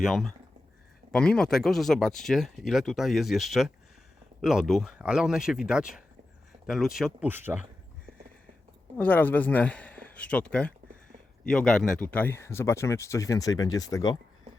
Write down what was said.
Pomimo tego, że zobaczcie, ile tutaj jest jeszcze lodu, ale one się widać, ten lód się odpuszcza. No zaraz wezmę szczotkę i ogarnę tutaj. Zobaczymy, czy coś więcej będzie z tego.